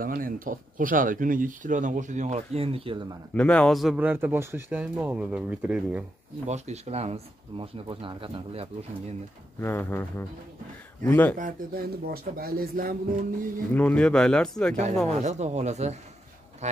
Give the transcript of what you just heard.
Mana endi qo'shadi, kuniga 2 kilodan qo'shadigan holatga endi keldi mana. Nima, hozir birorta boshqa ishlaring bormi bitiradigan? Boshqa ish qilamiz. Mashina poshina harakatini qilyapmiz o'shanga endi. Ha. Unda Partiyada endi boshqa baylaysizlarmi buni o'rniga? Buni o'rniga baylarsiz aka, xudo xohlasa. Xudo xohlasa.